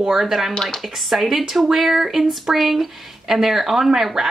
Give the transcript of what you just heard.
That I'm like excited to wear in spring, and they're on my rack.